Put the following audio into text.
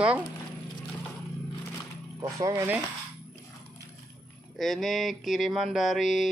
Kosong ini. Ini kiriman dari